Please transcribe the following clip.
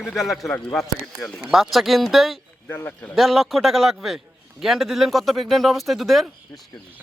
কিন্তু 1.5 লাখ টাকা লাগবে বাচ্চা কিনতে হলে। বাচ্চা কিনতেই 1.5 লাখ টাকা। 1.5 লক্ষ টাকা লাগবে। গ্যারান্টি দিলেন কত প্রেগনেন্ট অবস্থায় দুধের? 20 কেজি।